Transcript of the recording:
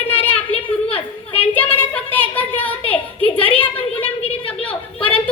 आपले पूर्वज, त्यांच्या मनात फक्त एकच ध्येय होते की जरी आपण गुलामगिरी जगलो, परंतु.